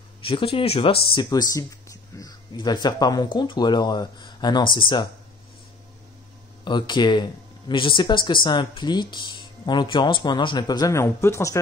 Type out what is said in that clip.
Je vais continuer, je vais voir si c'est possible. Il va le faire par mon compte ou alors... Ah non, c'est ça. Ok. Mais je sais pas ce que ça implique. En l'occurrence, moi non, j'en ai pas besoin, mais on peut transférer.